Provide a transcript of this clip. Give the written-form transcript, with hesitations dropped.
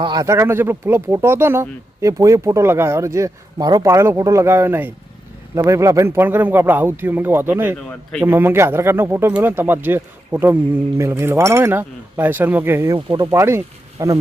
આધાર કાર્ડનો જે પેલો ફોટો હતો ને, એ ફોટો લગાવ્યો અને જે મારો પાડેલો ફોટો લગાવ્યો નહીં. એટલે ભાઈ પેલા ભાઈને ફોન કર્યો, આપણે આવું થયું. મને કે વાંધો નહીં, કે મને કે આધાર કાર્ડનો ફોટો મેલો ને, તમારે જે ફોટો મેલવાનો હોય ને લાયસન્સમાં, કે એ ફોટો પાડી અને.